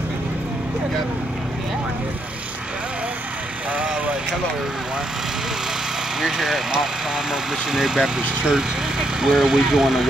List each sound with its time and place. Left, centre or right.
3.7 s vehicle: right
6.2 s speech: centre
7.7 s speech: centre
8.2 s speech: right
9.2 s speech: centre